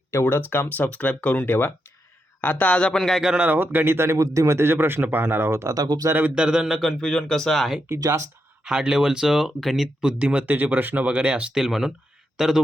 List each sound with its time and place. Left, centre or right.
0.1 s a man's voice: left; by 5.7 s right
5.7 s speech: right
6.1 s a man's voice: right
6.3 s speech: centre
7.9 s speech: right
8.6 s speech: centre